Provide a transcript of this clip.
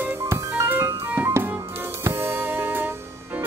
(no speech)